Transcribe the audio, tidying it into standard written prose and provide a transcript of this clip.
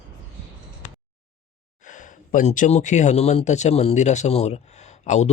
पंचमुखी हनुमंताच्या मंदिरासमोर.